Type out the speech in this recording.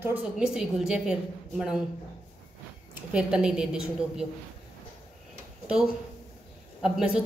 थोड़ो सो मिश्री घुल जाए फिर बनाऊँ, फिर तने ही दे देसूं टोपियो। तो अब मैं सोचूं।